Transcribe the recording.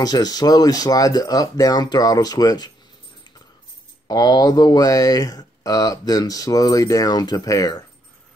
It says slowly slide the up-down throttle switch all the way up, then slowly down to pair.